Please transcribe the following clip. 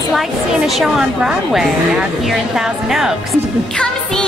It's like seeing a show on Broadway out here in Thousand Oaks. Come see.